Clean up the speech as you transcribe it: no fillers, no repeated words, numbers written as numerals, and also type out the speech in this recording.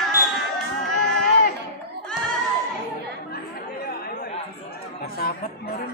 Kasapat mo rin.